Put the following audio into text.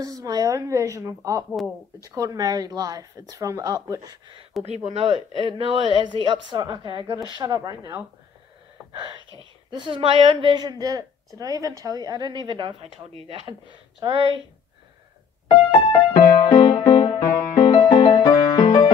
This is my own version of Up. Well, it's called Married Life. It's from Up, which will people know it as the Up song. Okay, I gotta shut up right now. Okay, this is my own version. Did I even tell you? I don't even know if I told you that. Sorry.